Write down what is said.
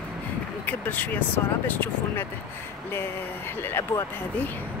نكبر شوية الصورة باش تشوفوا الأبواب هذه.